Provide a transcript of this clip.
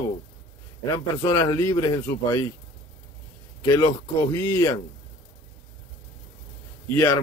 Eran personas libres en su país, que los cogían y